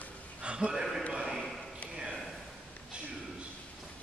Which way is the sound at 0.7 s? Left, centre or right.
Centre.